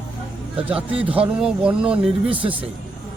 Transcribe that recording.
তা জাতি, ধর্ম, বর্ণ নির্বিশেষে।